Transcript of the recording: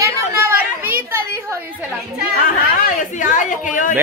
Tiene una barbita, dijo, dice la Ajá, y decía, ay, es que yo.